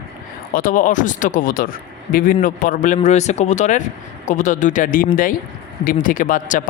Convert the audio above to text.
অথবা অসুস্থ কবুতর, বিভিন্ন প্রবলেম রয়েছে কবুতরের, কবুতর দুইটা ডিম দেয়, ডিম থেকে বাচ্চা।